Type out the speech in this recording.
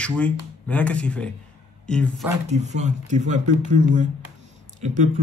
Échoué. Maintenant, qu'est-ce qu'il fait? Il va devant, devant, un peu plus loin, un peu plus.